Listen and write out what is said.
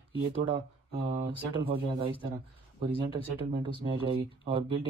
ये थोड़ा सेटल हो जाएगा, इस तरह हॉरिजॉन्टल सेटलमेंट उसमें आ जाएगी और बिल्डिंग।